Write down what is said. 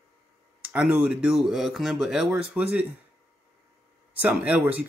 I knew the dude, Kalimba Edwards, was it? Something Edwards. He